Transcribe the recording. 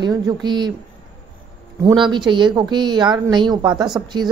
हूँ, जो कि होना भी चाहिए, क्योंकि यार नहीं हो पाता सब चीज़।